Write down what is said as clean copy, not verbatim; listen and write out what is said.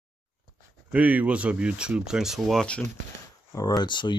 Hey, what's up YouTube? Thanks for watching. Alright, so